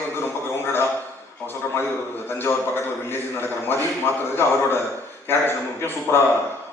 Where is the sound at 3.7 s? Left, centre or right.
Left.